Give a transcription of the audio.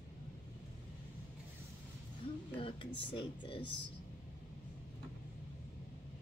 I hope y'all can see this.